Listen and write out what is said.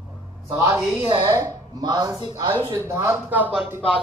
सवाल यही है, मानसिक आयु सिद्धांत का प्रतिपादन।